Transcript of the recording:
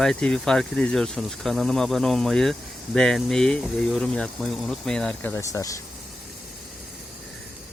TV Farkı izliyorsunuz. Kanalıma abone olmayı, beğenmeyi ve yorum yapmayı unutmayın arkadaşlar.